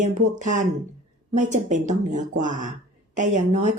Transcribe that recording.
ยงพวกท่าน ไม่จำเป็นต้องเหนือกว่า แต่อย่างน้อย